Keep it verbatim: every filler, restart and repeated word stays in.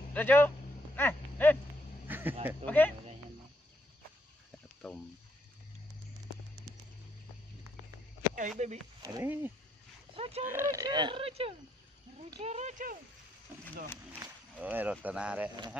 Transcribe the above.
Roger. Này, lên. Ok. Tôm. Hey baby. Đấy. Roger, Roger, Roger. Roger, Roger. Ôi, rột tana đấy.